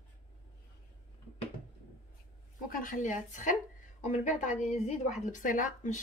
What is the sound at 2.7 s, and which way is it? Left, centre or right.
Speech, left.